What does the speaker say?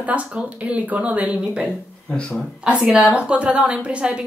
Con el icono del Meeple. Eso, ¿eh? Así que nada, hemos contratado a una empresa de